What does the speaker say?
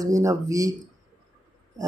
Been a week.